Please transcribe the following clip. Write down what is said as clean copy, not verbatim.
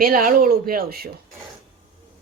પહેલાં હળવું હળવું ભેળવશું.